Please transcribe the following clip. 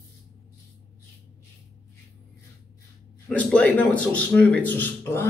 And this blade now, it's so smooth, it just glides.